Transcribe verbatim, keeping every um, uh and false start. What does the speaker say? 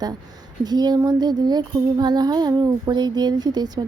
ঘিয়ের মধ্যে দিলে খুবই ভালো হয়। আমি উপরেই দিয়ে দিচ্ছি তেজপাতা।